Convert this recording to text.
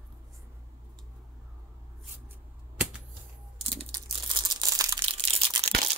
(no speech)